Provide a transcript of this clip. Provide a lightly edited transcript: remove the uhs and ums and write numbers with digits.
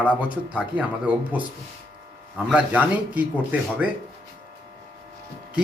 সারা বছর থাকি, আমাদের অভ্যস্ত, আমরা জানি কি করতে হবে। কি।